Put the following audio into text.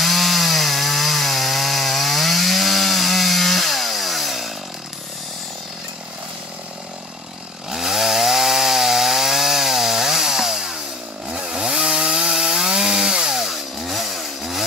(no speech)